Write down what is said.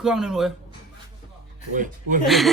เครื่องนึงเลย เว้ยเว้ย